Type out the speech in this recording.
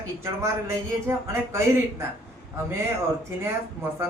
કીચડમાં લઈ જઈએ છીએ અને કઈ રીતના અમે અર્થીને સ્મશાન.